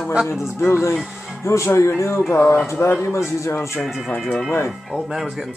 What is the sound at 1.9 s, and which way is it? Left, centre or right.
A man's voice, left.